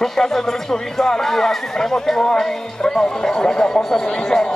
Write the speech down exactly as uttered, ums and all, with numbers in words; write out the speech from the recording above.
Kupka sa trošku vychladil, asi premotivovaný, treba ho trošku zatiaľ posledný lyžiar.